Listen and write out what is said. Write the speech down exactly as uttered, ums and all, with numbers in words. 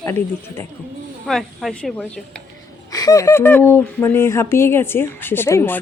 আর এদিকে দেখো হয় হয় শুয়ে পড়েছে। এত মানে হাঁপিয়ে গেছে, শেষকালে।